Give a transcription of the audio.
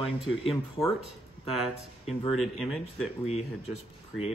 Going to import that inverted image that we had just created.